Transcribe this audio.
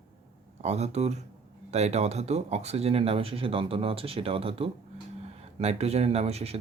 অধাতুর, তাই এটা অধাতু। অক্সিজেনের নামের শেষে দন্তন্য আছে, সেটা অধাতু। নাইট্রোজেনের নামের শেষে।